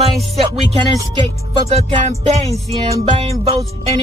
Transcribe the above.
Mindset we can escape. Fuck a campaign, see and buying votes.